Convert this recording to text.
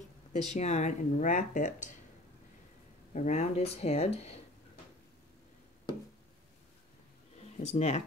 This yarn and wrap it around his head, his neck.